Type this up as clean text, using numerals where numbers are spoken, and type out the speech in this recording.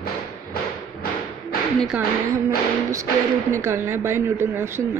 निकालना है, हमें स्क्वायर रूट निकालना है बाय न्यूटन रैफसन।